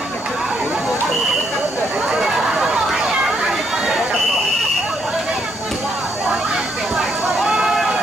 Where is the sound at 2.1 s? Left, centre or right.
Centre.